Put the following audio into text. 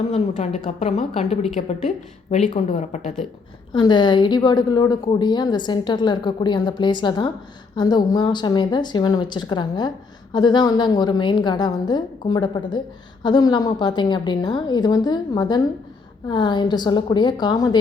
19ஆம் நூற்றாண்டுக்கு அப்புறமா கண்டுபிடிக்கப்பட்டு வெளிக்கொண்டு வரப்பட்டது. அந்த இடிபாடுகளோடு கூடிய அந்த சென்டரில் இருக்கக்கூடிய அந்த பிளேஸில் தான் அந்த உமா சமேத சிவன் வச்சுருக்கிறாங்க. அதுதான் வந்து அங்கே ஒரு மெயின் காடாக வந்து கும்பிடப்படுது. அதுவும் இல்லாமல் பார்த்தீங்க அப்படின்னா இது வந்து மதன் என்று சொல்லக்கூடிய.